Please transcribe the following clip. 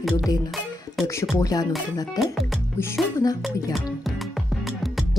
Людина, якщо поглянути на те, у що вона одягнута.